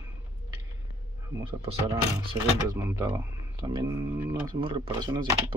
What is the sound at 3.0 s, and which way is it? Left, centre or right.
Speech, centre.